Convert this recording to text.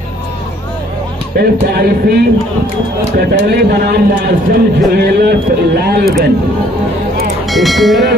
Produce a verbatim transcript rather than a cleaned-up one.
F I C Katauli बनाम Muazzam jewellers Lalganj. Scorer.